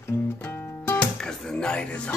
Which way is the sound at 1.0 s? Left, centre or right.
Centre.